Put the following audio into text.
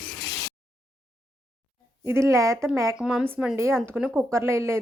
ఇది లేత మేక మాంసం అండి, అందుకని కుక్కర్లో వేయలేదు.